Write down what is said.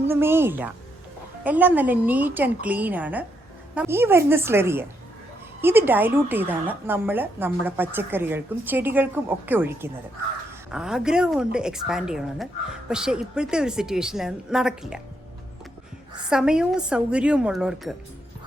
ഒന്നുമേ ഇല്ല. എല്ലാം നല്ല neat and clean ആണ്. ഈ വരുന്ന സ്ലറിയ് ഇത് ഡൈലൂട്ട് ചെയ്താണ് നമ്മൾ നമ്മുടെ പച്ചക്കറികൾക്കും ചെടികൾക്കും ഒക്കെ ഒഴിക്കുന്നത്. ആഗ്രഹമുണ്ട് എക്സ്പാൻഡ് ചെയ്യണമെന്ന്, പക്ഷേ ഇപ്പോഴത്തെ ഒരു സിറ്റുവേഷനിൽ അത് നടക്കില്ല. സമയവും സൗകര്യവുമുള്ളവർക്ക്.